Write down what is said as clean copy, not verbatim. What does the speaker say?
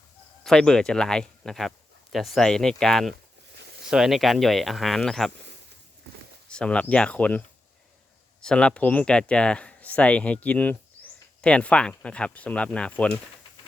ไฟเบอร์จะหลายนะครับ จะใส่ในการ ช่วยในการย่อยอาหารนะครับ สำหรับหญ้าขน สำหรับผมก็จะใส่ให้กิน แทนฟางนะครับสำหรับหน้าฝน